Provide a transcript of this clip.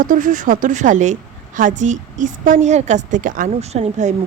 1717 সালে হাজি ইস্পানিহার কাছ থেকে আনুষ্ঠানিকভাবে।